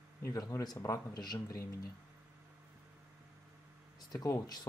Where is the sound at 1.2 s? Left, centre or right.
Left.